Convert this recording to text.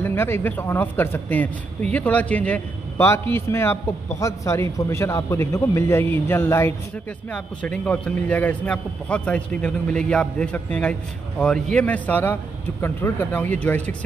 में आप ABS on off कर सकते हैं। तो ये थोड़ा चेंज है। बाकी इसमें आपको बहुत सारी इन्फॉर्मेशन आपको देखने को मिल जाएगी। इंजन लाइट, इसमें आपको सेटिंग का ऑप्शन मिल जाएगा, इसमें आपको बहुत सारी सेटिंग देखने को मिलेगी, आप देख सकते हैं गाइस। और ये मैं सारा जो कंट्रोल कर रहा हूँ ये जॉयस्टिक से।